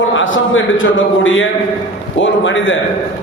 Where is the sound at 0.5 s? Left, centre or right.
Left.